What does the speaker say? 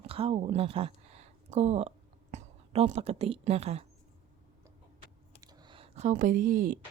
เข้านะคะ ก็ รอบปกตินะคะ เข้าไปที่